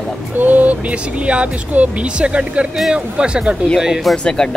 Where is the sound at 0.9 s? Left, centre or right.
Right.